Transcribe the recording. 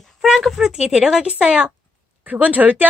프랑크푸르트에 데려가겠어요. 그건 절대.